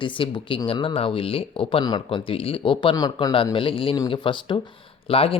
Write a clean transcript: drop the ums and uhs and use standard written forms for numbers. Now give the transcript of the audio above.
ಬುಕ್ಕಿಂಗನ್ನು ನಾವು ಇಲ್ಲಿ ಓಪನ್ ಮಾಡ್ಕೊತೀವಿ. ಇಲ್ಲಿ ಓಪನ್ ಮಾಡ್ಕೊಂಡಾದಮೇಲೆ ಇಲ್ಲಿ ನಿಮಗೆ ಫಸ್ಟು ಲಾಗಿನ್.